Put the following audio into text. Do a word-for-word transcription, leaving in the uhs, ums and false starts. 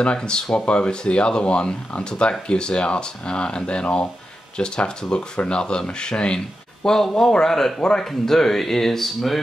Then I can swap over to the other one until that gives out, uh, and then I'll just have to look for another machine. Well, while we're at it, what I can do is move